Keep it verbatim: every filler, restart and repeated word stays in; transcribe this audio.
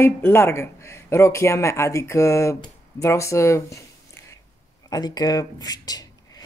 Largă rochia mea, adică vreau să... Adică, știi.